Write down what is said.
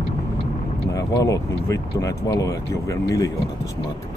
Nää valot nyt vittu, näitä valojakin on vielä miljoona tässä matkalla.